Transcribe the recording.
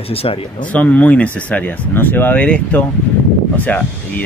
Necesarias, ¿no? Son muy necesarias. No se va a ver esto, o sea, y